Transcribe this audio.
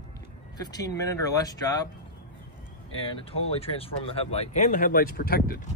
15-minute or less job, and it totally transformed the headlight. And the headlight's protected.